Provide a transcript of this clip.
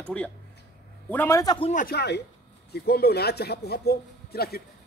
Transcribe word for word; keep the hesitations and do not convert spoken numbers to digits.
Tulia. Unamaliza kunywa chai, kikombe unaacha hapo hapo, kila kitu.